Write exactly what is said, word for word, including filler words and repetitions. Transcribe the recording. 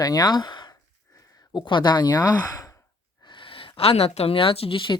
Układania. A natomiast dzisiaj